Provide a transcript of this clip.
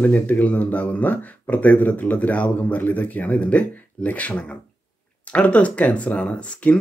ഞെട്ടുകളിൽ നിന്നുണ്ടാകുന്ന പ്രത്യേക തരത്തിലുള്ള ദ്രാവകം വരൽ, ഇതൊക്കെയാണ് ഇതിൻ്റെ ലക്ഷണങ്ങൾ. അടുത്ത ക്യാൻസറാണ് സ്കിൻ.